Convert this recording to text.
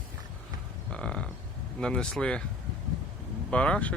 Нанесли барашек.